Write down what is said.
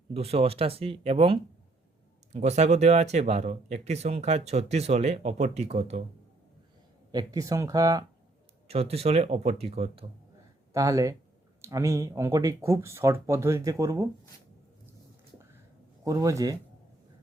288 এবং গসাগু দেওয়া আছে 12। একটি সংখ্যা 36 হলে অপরটি কত? একটি সংখ্যা 36 হলে অপরটি কত? তাহলে আমি অঙ্কটি খুব শর্ট পদ্ধতিতে করব যে।